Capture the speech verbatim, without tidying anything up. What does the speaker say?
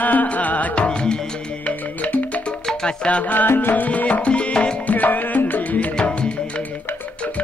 Ati kasaha nitipkeun diri.